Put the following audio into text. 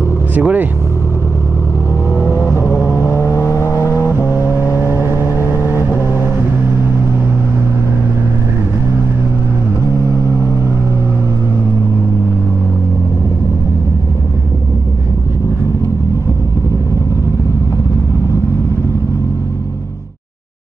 Segura aí.